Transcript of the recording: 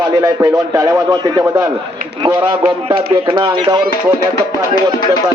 आलेला आहे पैलवान. टाळ्या वाजवा त्याच्याबद्दल. गोरा गोमटा देखणा, अंगावर सोन्याचं पाणी ओतलं.